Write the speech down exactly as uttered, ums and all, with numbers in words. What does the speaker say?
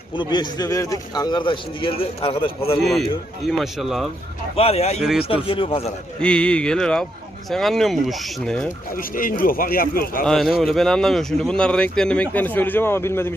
Bunu beş yüze verdik. Ankara'dan şimdi geldi. Arkadaş pazar İyi. dolanıyor. İyi maşallah abi. Var ya, iyi kuşlar Bereketli olsun. geliyor pazara. İyi iyi gelir abi. Sen anlıyor musun bu kuş işini ya? Ya işte ince ufak yapıyoruz kardeş. Aynen öyle. Ben anlamıyorum şimdi. Bunların renklerini renklerini söyleyeceğim ama bilmediğim.